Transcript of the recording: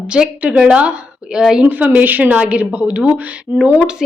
ಸಬ್ಜೆಕ್ಟ್ಗಳ information ಆಗಿರಬಹುದು, notes.